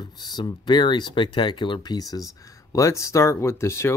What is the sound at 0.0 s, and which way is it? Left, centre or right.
Speech, left.